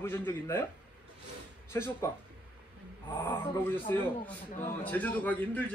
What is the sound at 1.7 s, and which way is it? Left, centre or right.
Speech, centre.